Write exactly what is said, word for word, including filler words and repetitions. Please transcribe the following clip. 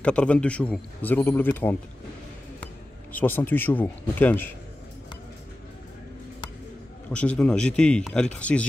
quatre-vingt-deux chevaux، zéro W trente، soixante-huit chevaux، ما كانش. واش نزيدو هنا؟ GTI un litre six.